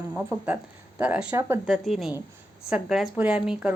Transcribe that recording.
फुगतात. तर अशा पद्धतीने सगळ्याच पुऱ्या मी करून.